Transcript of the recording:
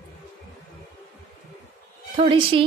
थोडीशी.